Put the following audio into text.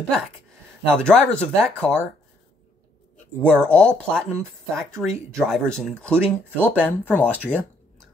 Back. Now, the drivers of that car were all Platinum factory drivers, including Philip M. from Austria,